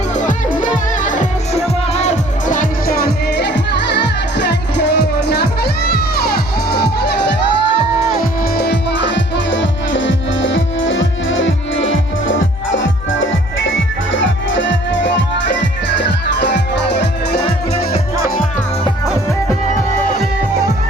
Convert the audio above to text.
তার সনে ভাব রাখো না।